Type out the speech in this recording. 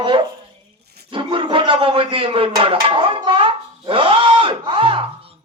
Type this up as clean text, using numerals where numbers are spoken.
తిమ్మురుకొండ బాబు ఏమన్నాడా? అవును బా. ఏయ్! ఆ.